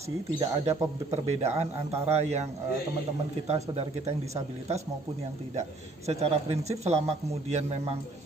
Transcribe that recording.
Tidak ada perbedaan antara yang teman-teman kita, saudara kita yang disabilitas maupun yang tidak. Secara prinsip selama kemudian memang